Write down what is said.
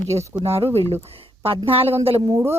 చేసుకున్నారు వీళ్ళు. 1403,